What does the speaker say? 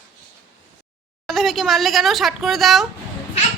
দাদা ভাইকে মারলে কেন? শার্ট করে দাও।